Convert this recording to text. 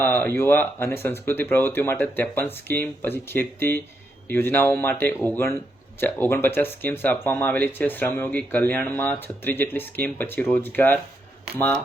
યુવા અને સંસ્કૃતિ પ્રવૃત્તિઓ માટે 53 સ્કીમ, પછી ખેતી યોજનાઓ માટે 49 સ્કીમ્સ આપવામાં આવેલી છે. શ્રમયોગી કલ્યાણમાં 36 જેટલી સ્કીમ, પછી રોજગારમાં.